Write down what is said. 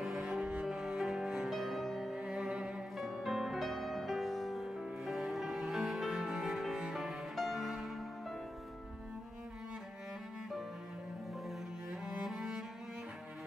(no speech)